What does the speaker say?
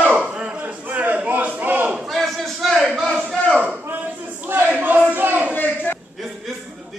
Francis Slay must go. Francis Slay must go. Francis Slay must go. This is the